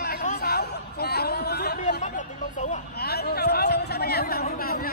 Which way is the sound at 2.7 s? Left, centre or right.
Left.